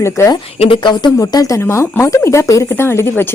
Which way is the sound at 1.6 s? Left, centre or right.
Left.